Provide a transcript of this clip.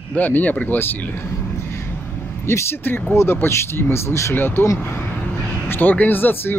Да, меня пригласили. И все 3 года почти мы слышали о том, что организации